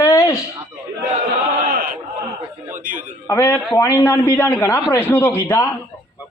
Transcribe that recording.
હવે પાણીના ને બીજા ઘણા પ્રશ્નો તો કીધા.